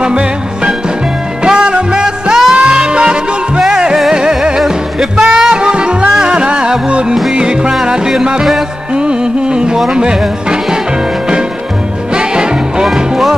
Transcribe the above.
A mess. What a mess, I must confess. If I was lying, I wouldn't be crying. I did my best. What a mess. Oh, what